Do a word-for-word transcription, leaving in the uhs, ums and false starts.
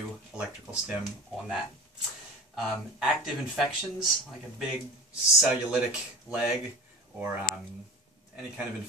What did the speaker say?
Electrical stim on that. Um, active infections, like a big cellulitic leg or um, any kind of infection.